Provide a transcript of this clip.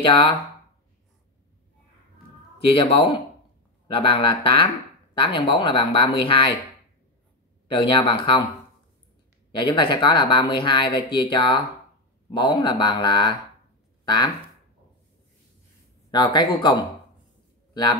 Cho 4 là bằng là 8, 8 nhân 4 là bằng 32, trừ nhau bằng 0. Vậy chúng ta sẽ có là 32 ta chia cho 4 là bằng là 8. Rồi cái cuối cùng là.